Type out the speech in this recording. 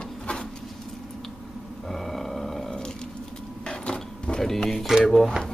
IDE cable.